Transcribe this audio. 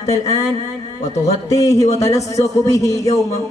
الآن وتغطيه وتلصق به يوما.